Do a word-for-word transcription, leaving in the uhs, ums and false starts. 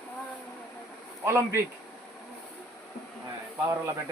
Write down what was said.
Olympic. হ্যাঁ, পাওয়ারওয়ালা battery.